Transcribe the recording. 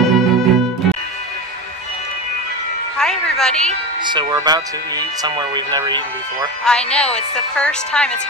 Hi, everybody. So we're about to eat somewhere we've never eaten before. I know, it's the first time. It's